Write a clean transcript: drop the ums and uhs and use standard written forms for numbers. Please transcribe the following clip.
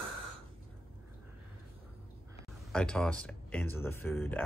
I tossed Aenza the food.